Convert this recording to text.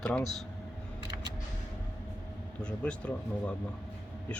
Транс. Дуже быстро, ну ладно. І